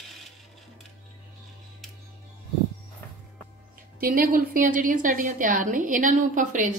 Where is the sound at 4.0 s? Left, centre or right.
Right.